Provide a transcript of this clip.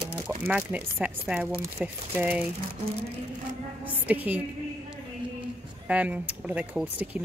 I've got magnet sets there, 150. Sticky, what are they called? Sticky